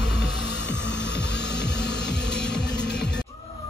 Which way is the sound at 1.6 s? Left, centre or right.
Centre.